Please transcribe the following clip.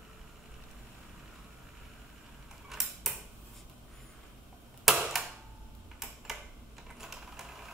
(no speech)